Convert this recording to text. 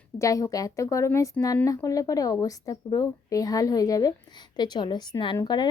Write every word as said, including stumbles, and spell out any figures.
যাই হোক, এত গরমে স্নান না করলে পরে অবস্থা পুরো বেহাল হয়ে যাবে। তো চলো স্নান করার।